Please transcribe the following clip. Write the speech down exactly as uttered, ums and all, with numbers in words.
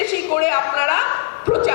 বেশি করে আপনারা প্রচার।